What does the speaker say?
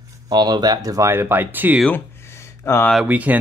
All of that divided by 2. We can